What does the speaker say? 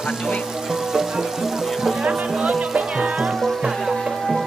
Cumi.